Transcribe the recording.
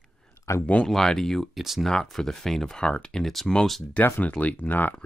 I won't lie to you, it's not for the faint of heart, and it's most definitely not